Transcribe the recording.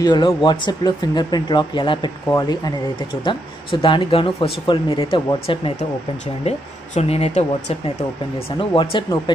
వీడియోలో వాట్సాప్లో finger print lock ఎలా పెట్టుకోవాలి అనేది అయితే చూద్దాం. సో దానికి గాను first of all మీరైతే వాట్సాప్ని అయితే ఓపెన్ చేయండి. సో నేనైతే వాట్సాప్ని అయితే ఓపెన్ చేశాను. వాట్సాప్ని ఓపెన్